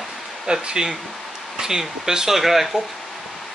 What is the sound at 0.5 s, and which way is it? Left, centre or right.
Speech, right.